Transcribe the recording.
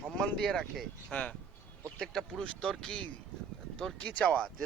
সম্মান দিয়ে রাখে। হ্যাঁ। প্রত্যেকটা পুরুষ তোর কি চাওয়া যে?